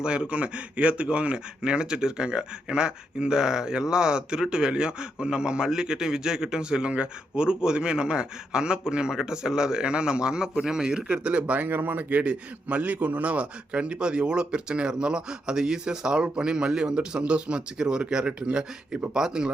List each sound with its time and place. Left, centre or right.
0.0 s speech: right
11.6 s a man's voice: right; by 19.5 s centre